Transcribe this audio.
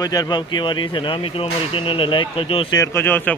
બજાર ભાવ કેવા રહે છે. ના મિત્રો, અમારી ચેનલને લાઈક કરજો, શેર કરજો.